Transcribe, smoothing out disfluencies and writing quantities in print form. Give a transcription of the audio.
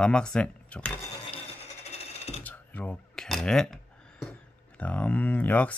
남학생 쪽. 자, 이렇게. 그 다음 여학생.